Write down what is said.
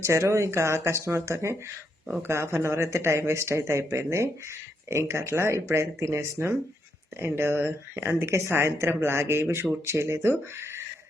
వచ్చారు. ఇంకా ఆ కస్టమర్తోనే ఒక half an hour అయితే టైం వేస్ట్ అయితే అయిపోయింది. ఇంకా అట్లా ఇప్పుడైతే తినేసినాం. అండ్ అందుకే సాయంత్రం వ్లాగ్ ఏమి షూట్ చేయలేదు.